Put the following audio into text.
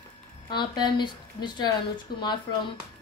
आप है mister Anuj Kumar from.